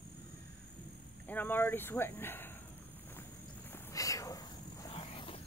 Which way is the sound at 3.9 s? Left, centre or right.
Centre.